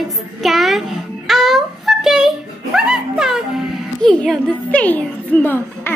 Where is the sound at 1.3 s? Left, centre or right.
Centre.